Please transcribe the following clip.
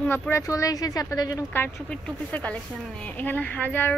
আপুরা চলে এসেছে আপনাদের জন্য কারচুপির টু পিসের কালেকশন নিয়ে। এখানে হাজার।